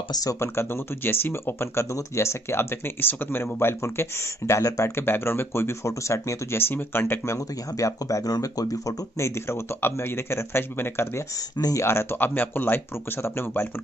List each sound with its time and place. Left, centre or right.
0.1 s speech: left
0.4 s speech: left
5.0 s speech: left
7.3 s speech: left
9.2 s speech: left
11.5 s speech: left
11.8 s speech: left